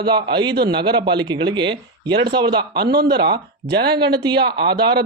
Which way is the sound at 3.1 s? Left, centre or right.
Centre.